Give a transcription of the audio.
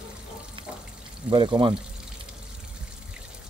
Vă recomand.